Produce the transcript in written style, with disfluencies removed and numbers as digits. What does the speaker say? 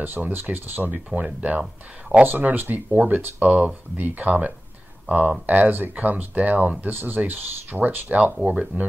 So in this case, the sun would be pointed down. Also notice the orbit of the comet. As it comes down, this is a stretched out orbit known